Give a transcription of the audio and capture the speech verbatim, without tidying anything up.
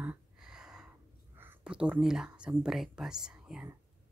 Putor nila sa breakfast. Yan.